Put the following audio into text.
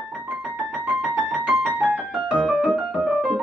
(no speech)